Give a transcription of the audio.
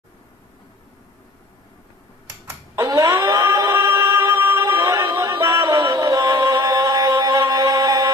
الله أكبر.